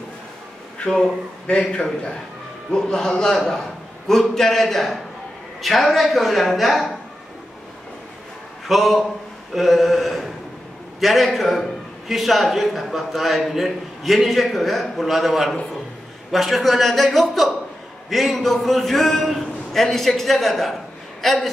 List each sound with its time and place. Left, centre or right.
0.8 s a man's voice: centre
8.6 s a man's voice: centre
9.5 s a sound: centre
11.0 s a man's voice: centre